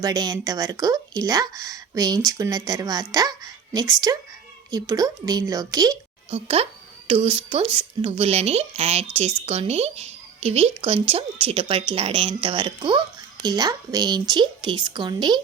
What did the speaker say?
పడేంత వరకు ఇలా వేయించుకున్న తర్వాత నెక్స్ట్ ఇప్పుడు దీనిలోకి ఒక 2 స్పూన్స్ నువ్వులని యాడ్ చేసుకొని ఇవి కొంచెం చిటపట్లాడేంత వరకు ఇలా వేయించి తీసుకోండి.